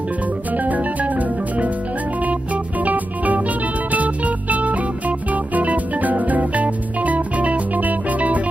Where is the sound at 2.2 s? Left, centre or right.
Right.